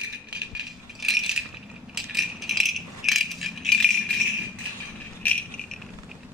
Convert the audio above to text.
(no speech)